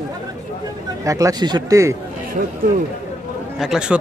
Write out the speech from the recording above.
1,66,000? 70। 1 lakh.